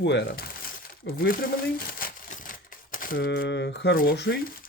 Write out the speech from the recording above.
Пуера. Витриманий, хороший.